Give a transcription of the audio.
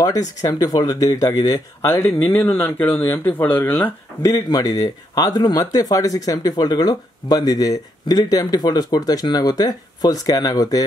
46 empty folder delete ಆಗಿದೆ. Already ನಿನ್ನೆನೂ ನಾನು ಕೆಲವೊಂದು ಎಂಪ್ಟಿ ಫೋಲ್ಡರ್ಗಳನ್ನ ಡಿಲೀಟ್ ಮಾಡಿದೆ. ಆದ್ರೂ ಮತ್ತೆ 46 ಎಂಪ್ಟಿ ಫೋಲ್ಡರ್ಗಳು ಬಂದಿದೆ. Delete empty folders ಕೊಟ್ಟ ತಕ್ಷಣ ಏನಾಗುತ್ತೆ, ಫುಲ್ ಸ್ಕ್ಯಾನ್ ಆಗುತ್ತೆ.